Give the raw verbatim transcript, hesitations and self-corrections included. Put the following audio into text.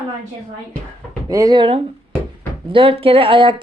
Bana cezayı. Veriyorum. Dört kere ayak.